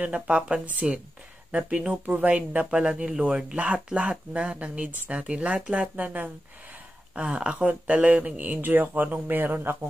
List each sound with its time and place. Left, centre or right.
0.0 s speech: centre
7.2 s speech: centre
8.5 s speech: right